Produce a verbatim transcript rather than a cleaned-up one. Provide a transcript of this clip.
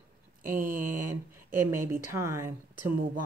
And it may be time to move on.